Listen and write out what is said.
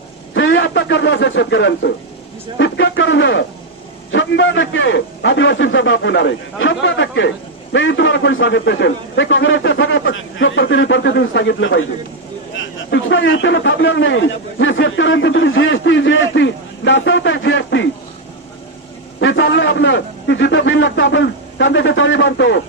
जे आता कर्ज असेल शेतकऱ्यांचं, तितकं कर्ज 100% आदिवासींचा माफ होणार आहे, 100%. हे तुम्हाला कोणी सांगत नसेल, हे काँग्रेसच्या सगळ्या लोकप्रतिनिधी सांगितलं पाहिजे. नुसतं येते थांबलेलं नाही. जे शेतकऱ्यांचं तुम्ही जीएसटी जीएसटी नाचवताय, जीएसटी हे चाललंय आपलं की जिथं बिल लागतं आपण कांद्याच्या चाळी बांधतो.